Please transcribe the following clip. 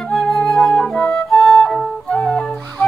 (no speech)